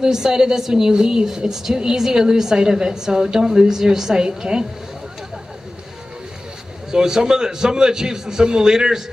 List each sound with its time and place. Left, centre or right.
0.0 s a woman's voice: centre
6.9 s a woman's voice: centre